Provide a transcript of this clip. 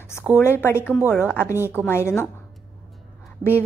സ്കൂളിൽ പഠിക്കുമ്പോഴോ അഭിനയിക്കുമായിരുന്നു. ബി.